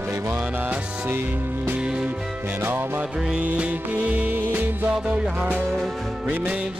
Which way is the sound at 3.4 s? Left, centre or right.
Right.